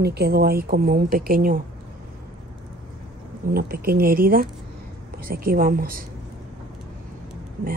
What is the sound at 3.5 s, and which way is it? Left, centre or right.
Speech, right.